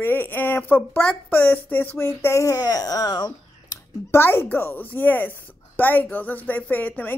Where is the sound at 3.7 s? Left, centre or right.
Left.